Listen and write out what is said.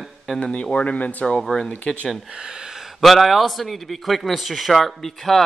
And then the ornaments are over in the kitchen. But I also need to be quick, Mr. Sharp, because